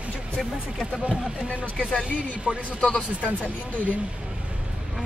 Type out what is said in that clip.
Se me hace que hasta vamos a tenernos que salir y por eso todos están saliendo, Irene.